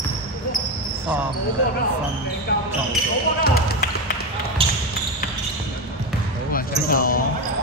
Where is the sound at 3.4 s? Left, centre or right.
Left.